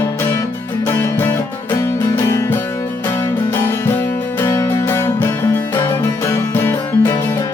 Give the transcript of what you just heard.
(no speech)